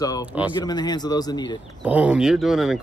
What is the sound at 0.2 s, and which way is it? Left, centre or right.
Speech, centre.